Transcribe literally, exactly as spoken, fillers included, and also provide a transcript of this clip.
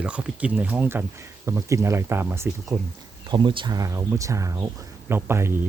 เราเข้าไปกินในห้องกัน เรามากินอะไรตามมาสิทุกคนพอเมื่อเช้าเมื่อเช้าเราไป